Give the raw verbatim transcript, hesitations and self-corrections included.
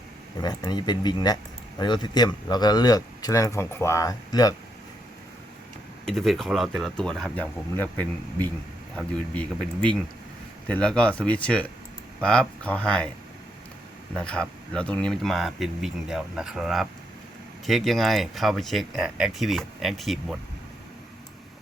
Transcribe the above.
เห็นไหมอันนี้เป็น Wing นะ Audio System เราก็เลือก channel ฝั่งขวาเลือก interface ของเราแต่ละตัวนะครับ อย่างผมเลือกเป็น Wing ครับ USB ก็เป็น Wing เสร็จแล้วก็ switcher ปั๊บเขาให้นะครับ แล้วตรงนี้มันจะมาเป็น Wing แล้วนะครับ เช็คยังไงเข้าไปเช็ค activate active หมด